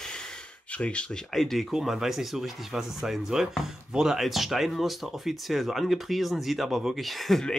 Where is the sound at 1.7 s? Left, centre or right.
Centre.